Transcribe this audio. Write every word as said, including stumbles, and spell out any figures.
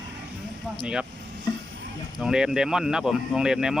นี่ครับ โรงแรมเดมอนนะผมโรงแรมเดมอน